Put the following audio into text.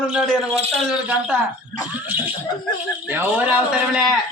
ఉన్నాడు, ఈయన కొట్టాడు చూడు గంట. ఎవరు అవసరంలే.